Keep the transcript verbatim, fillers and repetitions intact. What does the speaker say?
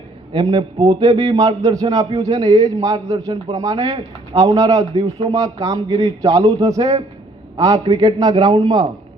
એમને પોતે બી માર્ગદર્શન આપ્યું છે ને એ જ માર્ગદર્શન પ્રમાણે આવનારા દિવસોમાં કામગીરી ચાલુ થશે. આ ક્રિકેટના ગ્રાઉન્ડમાં.